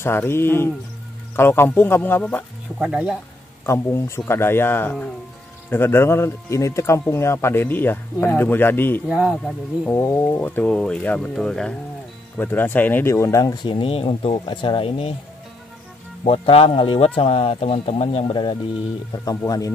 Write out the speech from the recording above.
Sari. Kalau kampung, kampung apa, Pak? Sukadaya. Kampung Sukadaya. Dengar-dengar ini tuh kampungnya Pak Dedi ya, Pak Dedi Mulyadi. Ya, Pak Dedi. Oh, tuh, iya betul kan. Kebetulan saya ini diundang ke sini untuk acara ini Botram ngaliwet sama teman-teman yang berada di perkampungan ini.